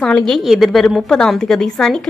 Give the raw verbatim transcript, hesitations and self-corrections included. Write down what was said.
சாலையை எதிர்வரும் முப்பதாம் தேதி சனிக்கிழமை.